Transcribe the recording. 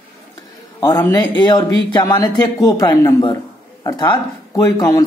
और हमने ए और बी क्या माने थे, को प्राइम नंबर, अर्थात कोई कॉमन।